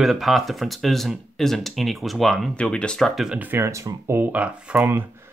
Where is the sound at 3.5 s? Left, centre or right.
Right.